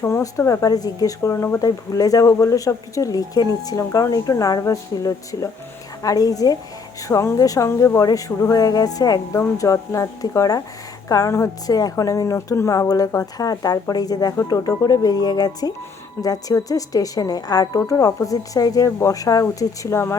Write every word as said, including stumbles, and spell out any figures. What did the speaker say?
সমস্ত ব্যাপারে জিজ্ঞেস করে নেবো, তাই ভুলে যাবো বলে সব কিছু লিখে নিচ্ছিলাম, কারণ একটু নার্ভাস ফিল হচ্ছিলো। আর এই যে সঙ্গে সঙ্গে বরে শুরু হয়ে গেছে একদম যত্নার্থী করা, কারণ হচ্ছে এখন আমি নতুন মা বলে কথা। আর তারপরে এই যে দেখো টোটো করে বেরিয়ে গেছি, যাচ্ছি হচ্ছে স্টেশনে। আর টোটোর অপোজিট সাইডে বসা উচিত ছিল আমার।